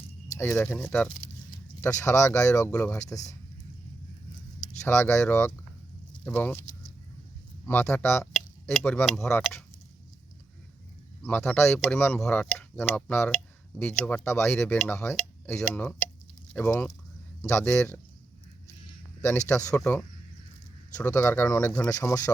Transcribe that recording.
এই যে দেখেন, এটার সারা গায়ে রগগুলো ভাসতেছে, সারা গায়ে রগ, এবং মাথাটা এই পরিমাণ ভরাট, মাথাটা এই পরিমাণ ভরাট যেন আপনার বীর্যপাতটা বাইরে বের না হয় এই জন্য। এবং যাদের প্যানিসটা ছোটো ছোটো থাকার কারণে অনেক ধরনের সমস্যা।